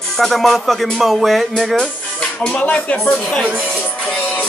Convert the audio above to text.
Got that motherfucking Moet, nigga. On my life, that burp thing.